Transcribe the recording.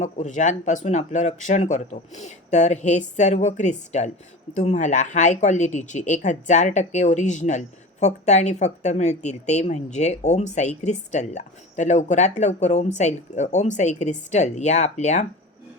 ऊर्जांपासून आपलं रक्षण करतो. तर हे सर्व क्रिस्टल तुम्हाला हाय क्वालिटीची 1000% ओरिजिनल फक्त आणि फक्त मिळतील ते म्हणजे ओम साई क्रिस्टलला. तर लवकरात लवकर ओम साई क्रिस्टल या आपल्या.